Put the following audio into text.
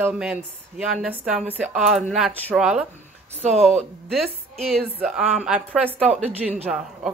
Ailments. You understand? We say all natural. So this is I pressed out the ginger.